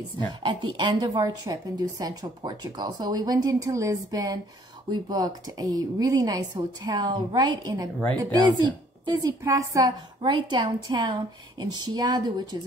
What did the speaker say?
At the end of our trip and do central Portugal. So we went into Lisbon. We booked a really nice hotel right in the busy Praça, right downtown in Chiado, which is